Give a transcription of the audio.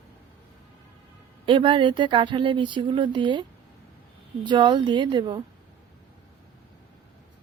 এবার এতে কাঁঠালের বিচিগুলো দিয়ে জল দিয়ে দেব।